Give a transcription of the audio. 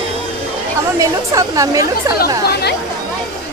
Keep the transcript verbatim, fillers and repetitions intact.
আমাৰ মেনুক চাওক না, মেনুক চাওক না।